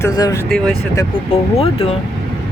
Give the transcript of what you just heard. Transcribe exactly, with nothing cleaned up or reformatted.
То завжди ось у таку погоду.